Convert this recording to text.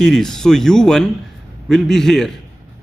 Series. So U1 will be here.